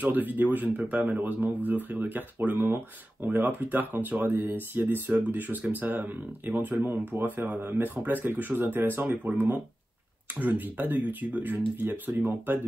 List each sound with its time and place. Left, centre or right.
0.0 s speech: right